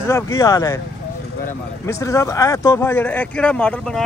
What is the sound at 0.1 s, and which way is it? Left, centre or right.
Speech, centre.